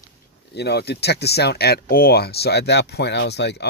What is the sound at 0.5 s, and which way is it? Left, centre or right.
Speech, left.